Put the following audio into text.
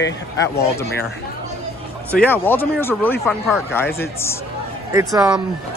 At Waldameer. So yeah, Waldameer is a really fun park, guys. It's